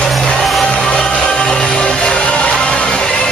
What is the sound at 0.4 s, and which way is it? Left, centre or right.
Music, centre.